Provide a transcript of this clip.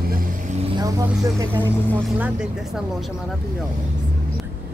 Então vamos ver o que é que a gente encontra lá dentro dessa loja maravilhosa.